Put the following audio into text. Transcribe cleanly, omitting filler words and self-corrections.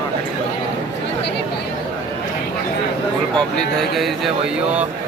ફૂલ public થઈ ગઈ છે ભાઈઓ.